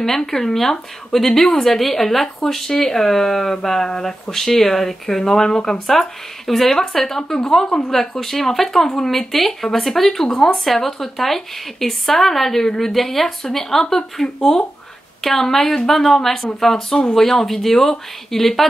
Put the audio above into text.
Même que le mien. Au début vous allez l'accrocher avec normalement comme ça, et vous allez voir que ça va être un peu grand quand vous l'accrochez, mais en fait quand vous le mettez, c'est pas du tout grand, c'est à votre taille, et ça là le derrière se met un peu plus haut qu'un maillot de bain normal. Enfin de toute façon vous voyez en vidéo, il est pas